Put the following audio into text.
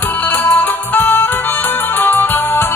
(no speech)